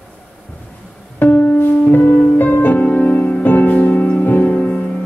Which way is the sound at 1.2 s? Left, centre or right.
Left.